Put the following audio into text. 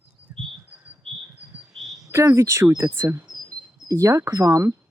Прям відчуйте це. Як вам?